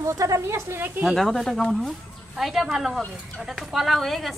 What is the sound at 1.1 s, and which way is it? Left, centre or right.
A woman's voice, centre.